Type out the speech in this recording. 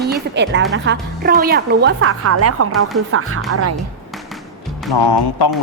21 แล้วนะคะ เราอยากรู้ว่าสาขาแรกของเราคือสาขาอะไร น้องต้อง